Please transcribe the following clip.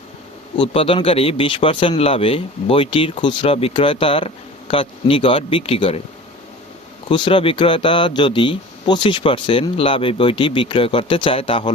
উৎপাদনকারী 20% লাভে বইটির খুচরা বিক্রেতার নিকট বিক্রি করে। খুচরা বিক্রেতা যদি 25% লাভে বইটি বিক্রয় করতে চায়, তাহলে।